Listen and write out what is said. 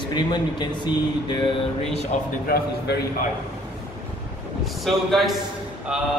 Experiment, you can see the range of the graph is very high. So guys,